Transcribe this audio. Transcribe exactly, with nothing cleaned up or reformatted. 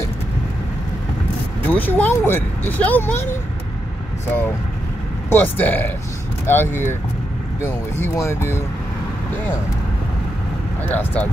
Do what you want with it. It's your money. So, Bustache out here doing what he wanna do. Damn. I gotta stop.